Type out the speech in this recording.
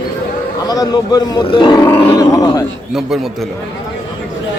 আমাদের 90-এর মধ্যে হলে ভালো হয়। 90-এর মধ্যে হলে।